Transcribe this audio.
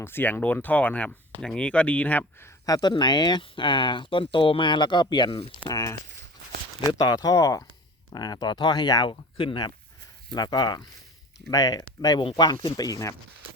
เสี่ยงโดนท่อนะครับ อย่างนี้ก็ดีนะครับ ถ้าต้นไหน ต้นโตมาแล้วก็เปลี่ยน หรือต่อท่อให้ยาวขึ้นนะครับ แล้วก็ได้วงกว้างขึ้นไปอีกนะครับ